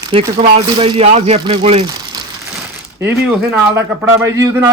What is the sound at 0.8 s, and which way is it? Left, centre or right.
Speech, centre.